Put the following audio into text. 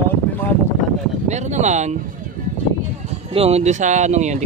May mga pupuntahan tayo. Meron naman. Doon sa anong yun,